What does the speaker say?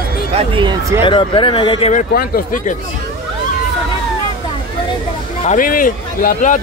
Pero espérenme que hay que ver cuántos tickets. Habibi, la plata.